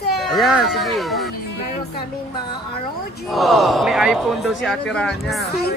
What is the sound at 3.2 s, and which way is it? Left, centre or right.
Speech, centre.